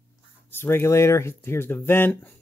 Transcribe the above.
This regulator, here's the vent.